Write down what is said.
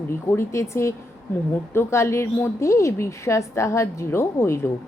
চুরি করিতেছে। মুহূর্তকালের মধ্যে এ বিশ্বাস তাহার দৃঢ় হইল।